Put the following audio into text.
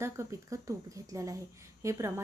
Cup इतकं तूप घेतलेलं आहे. हे प्रमाण.